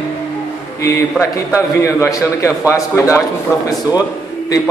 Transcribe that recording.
E para quem está vindo achando que é fácil, cuidado, um ótimo professor, tem.